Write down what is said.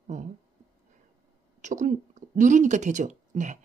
조금 누르니까 되죠. 네.